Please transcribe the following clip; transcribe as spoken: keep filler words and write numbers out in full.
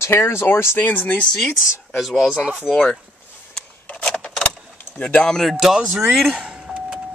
Tears or stains in these seats, as well as on the floor. The odometer does read